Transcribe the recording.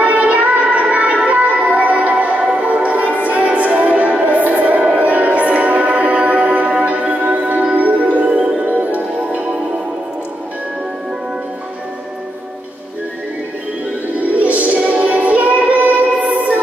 Jak najdalej ukryć dziecię bezcenny ich skarb. Jeszcze nie wiemy, co.